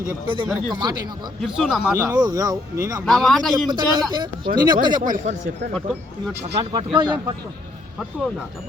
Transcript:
చెప్పేది ఒక్క మాట వినకు. ఇర్సు నా మాట. నేను నా మాట నేను ఎక్కువ చెప్పాలి. పట్టుకో, ఇది పట్టుకో. పట్టుకో, ఏం పట్టుకో. పట్టుకో.